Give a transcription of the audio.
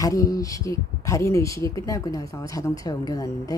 발인의식이 끝나고 나서 자동차에 옮겨놨는데.